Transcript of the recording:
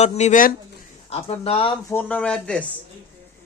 নিবেন, আপনার নাম, phone number, address.